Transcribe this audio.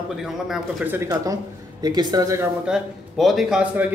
आपको दिखाऊंगा, मैं आपको फिर से दिखाता हूँ ये किस तरह से काम होता है। बहुत ही खास तरह की।